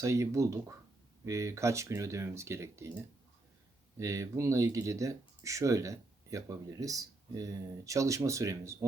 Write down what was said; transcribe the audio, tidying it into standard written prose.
Sayıyı bulduk. Kaç gün ödememiz gerektiğini. Bununla ilgili de şöyle yapabiliriz. Çalışma süremiz.